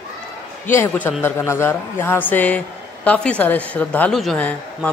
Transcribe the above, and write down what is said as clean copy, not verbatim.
यह है कुछ अंदर का नज़ारा। यहाँ से काफ़ी सारे श्रद्धालु जो हैं माँ।